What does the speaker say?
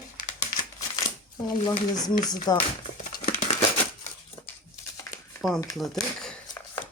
Allah yazımızı da bantladık.